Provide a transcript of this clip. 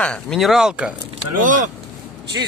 Минералка. О,